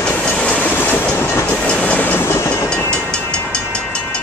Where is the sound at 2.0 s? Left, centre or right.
Left.